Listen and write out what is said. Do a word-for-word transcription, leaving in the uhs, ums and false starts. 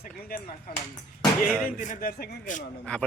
દર્શક નાખવાનું. એ તેને દર્શક કરવાનું. આપણે.